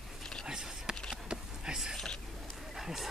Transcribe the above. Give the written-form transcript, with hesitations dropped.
はい、そうそう。はい、そうそう。はい、そう。